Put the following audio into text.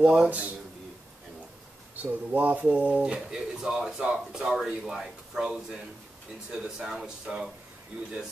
Once. The whole thing would be in once. So the waffle. Yeah, it's already like frozen into the sandwich, so you would just.